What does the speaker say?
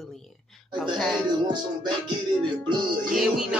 In. Okay. Want some back, get it in blood. Yeah, we know.